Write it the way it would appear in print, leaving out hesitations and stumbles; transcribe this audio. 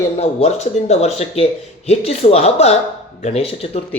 ವರ್ಷದಿಂದ ವರ್ಷಕ್ಕೆ ಹೆಚ್ಚಿಸುವ ಹಬ್ಬ ಗಣೇಶ ಚತುರ್ಥಿ.